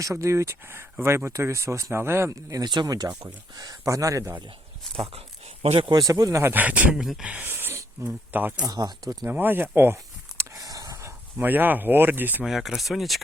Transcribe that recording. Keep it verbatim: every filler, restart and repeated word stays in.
Дають веймутові сосни, але і на цьому дякую. Погнали далі. Так. Може, когось забуду, нагадайте мені. Так, ага, тут немає. О! Моя гордість, моя красунечка.